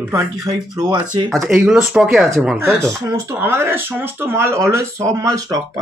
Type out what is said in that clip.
25 pro আছে। আচ্ছা, এইগুলো স্টকে আছে মাল, তাই তো? সমস্ত আমাদের কাছে সমস্ত মাল অলওয়েজ সব মাল স্টক।